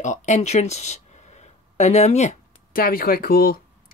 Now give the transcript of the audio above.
Our entrance. And yeah, Dabby's quite cool.